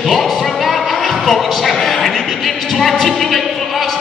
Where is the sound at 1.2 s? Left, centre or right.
Centre.